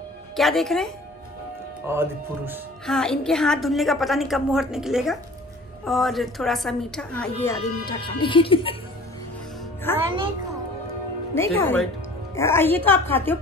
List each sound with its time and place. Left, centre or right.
0.4 s a woman's voice: centre
7.8 s a woman's voice: centre
9.9 s a woman's voice: centre
11.3 s a woman's voice: centre